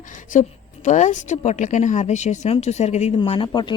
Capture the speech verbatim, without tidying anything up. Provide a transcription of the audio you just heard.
So first పొట్లకాయని harvest చేస్తున్నాం. చూసారు కదా, ఇది మన పొట్ల.